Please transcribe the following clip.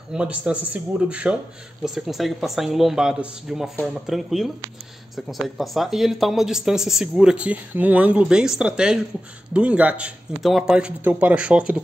Uma distância segura do chão, você consegue passar em lombadas de uma forma tranquila, você consegue passar, e ele está uma distância segura aqui, num ângulo bem estratégico do engate. Então a parte do teu para-choque do